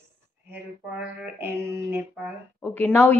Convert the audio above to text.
Helper in Nepal. Okay, now.